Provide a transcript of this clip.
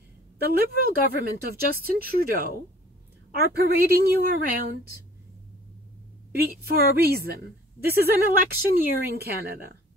The Liberal government of Justin Trudeau are parading you around for a reason. This is an election year in Canada.